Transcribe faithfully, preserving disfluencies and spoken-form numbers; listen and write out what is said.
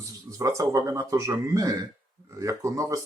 Zwraca uwagę na to, że my, jako nowe